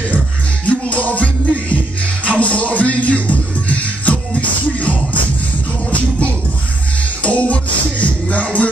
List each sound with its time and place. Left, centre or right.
0.7 s music: left